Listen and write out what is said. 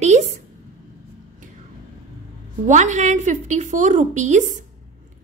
Is 154 rupees.